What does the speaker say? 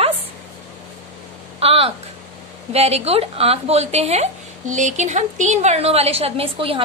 आंख। Very good, आंख बोलते हैं, लेकिन हम तीन वर्णों वाले शब्द में इसको यहाँ।